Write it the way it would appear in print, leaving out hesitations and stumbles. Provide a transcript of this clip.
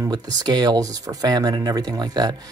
With the scales is for famine and everything like that.